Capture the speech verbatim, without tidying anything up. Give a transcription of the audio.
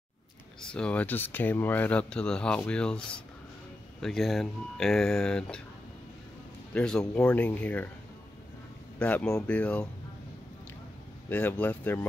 So I just came right up to the Hot Wheels again, and there's a warning here. Batmobile. They have left their mark.